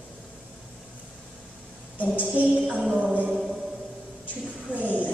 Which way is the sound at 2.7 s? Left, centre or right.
Right.